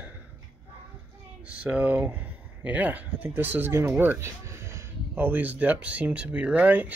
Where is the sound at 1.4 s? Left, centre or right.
Centre.